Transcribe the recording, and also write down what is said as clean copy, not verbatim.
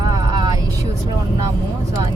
ఆ ఇష్యూస్లో ఉన్నాము. సో.